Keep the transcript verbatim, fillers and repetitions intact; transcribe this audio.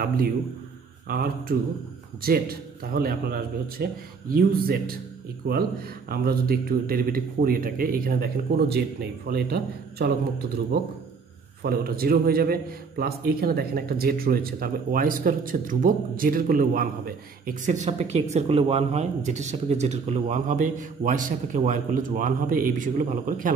W R two Z, তাহলে আপনার আসবে হচ্ছে U Z equal, আমরা যদি একটু ডেরিভেটিভ করি এটাকে, এখানে দেখেন কোনো জেড নেই, ফলে এটা চলকমুক্ত ধ্রুবক, ফলে ওটা জিরো হয়ে যাবে। প্লাস এইখানে দেখেন একটা জেড রয়েছে, তারপরে ওয়াই স্কোয়ার হচ্ছে ধ্রুবক, জেডের করলে ওয়ান হবে, এক্সের সাপেক্ষে এক্সের করলে ওয়ান হয়, জেডের সাপেক্ষে জেডের করলে ওয়ান হবে, ওয়াইয়ের সাপেক্ষে ওয়াইয়ের করলে ওয়ান হবে। এই বিষয়গুলো ভালো করে খেয়াল।